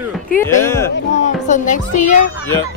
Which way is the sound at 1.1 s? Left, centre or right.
Left.